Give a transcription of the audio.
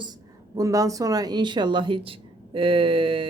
Bundan sonra inşallah hiç.